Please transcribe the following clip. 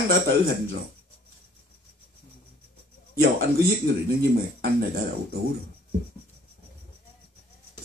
Đã tử hình rồi. Dầu anh có giết người nữa nhưng mà anh này đã đủ rồi.